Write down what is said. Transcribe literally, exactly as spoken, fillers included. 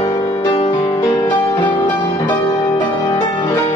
(no speech)